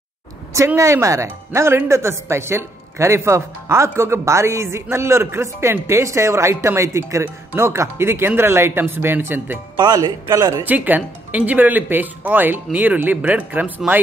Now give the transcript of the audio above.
ಚೆಂಗಾಯಿ ಮಾರೆ ನಂಗಳು ಇಂಡತ್ತ special curry puff ಹಾಕೋಗ ಬಾರಿ easy, ನಲ್ಲೊರು crispy and taste ಆಯವರ item ಐತಿಕ್ಕರು. ನೋಕ ಇದಕ್ಕೆ ಎಂದ್ರೆಲ್ಲ ಐಟಮ್ಸ್ ಬೇಣು. ಪಾಲು, ಕಲರ್, ಚಿಕನ್, ಇಂಜಿ ಬೆಳ್ಳುಳ್ಳಿ ಪೇಸ್ಟ್, ಆಯಿಲ್, ನೀರುಳ್ಳಿ, ಬ್ರೆಡ್ ಕ್ರಮ್ಸ್.